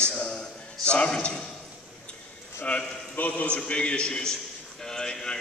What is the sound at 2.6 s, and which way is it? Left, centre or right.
A man's voice, left.